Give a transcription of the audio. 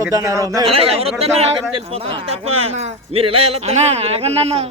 అలా ఎవరు వద్దన్నా అక్కడి నుంచి వెళ్ళిపోతాం తప్ప మీరు ఇలా ఎలా ఆగండి అన్న.